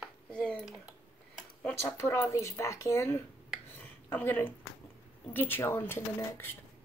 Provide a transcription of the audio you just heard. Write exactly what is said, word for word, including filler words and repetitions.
Then, once I put all these back in, I'm gonna get you on to the next.